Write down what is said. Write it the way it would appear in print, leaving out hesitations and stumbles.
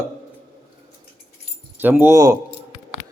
Shambhu.